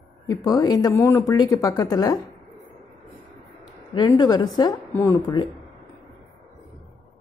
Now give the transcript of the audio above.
இப்போது இந்த 3 புள்ளிக்கு பக்கத்தில் 2 வரிசை 3 புள்ளி.